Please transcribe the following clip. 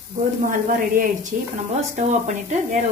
கோதுமை ஹல்வா ரெடி ஆயிடுச்சு. இப்போ நம்ம ஸ்டவ் ஆஃப் பண்ணிவிட்டு வேறு.